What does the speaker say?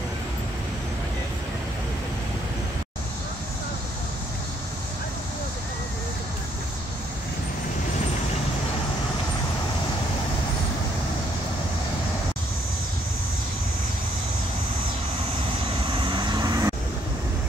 (no speech)